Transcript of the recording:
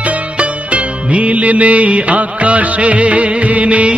নীল নেই আকাশে, নেই।